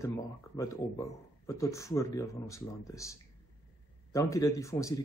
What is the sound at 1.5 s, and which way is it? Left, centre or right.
A man's voice, centre.